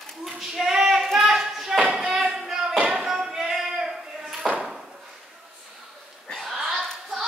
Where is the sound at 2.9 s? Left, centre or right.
Centre.